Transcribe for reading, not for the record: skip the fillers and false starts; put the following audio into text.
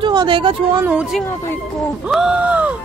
좋아. 내가 좋아하는 오징어도 있고.